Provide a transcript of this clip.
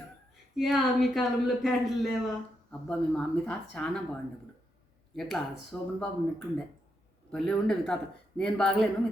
ఏ మీ కాలంలో ప్యాంట్లు లేవా? అబ్బా, మీ తాత చాలా బాగుండే అప్పుడు. ఎట్లా శోభన్ బాబు ఉన్నట్టుండే, భలే ఉండే మీ తాత. నేను బాగలేను. మీ.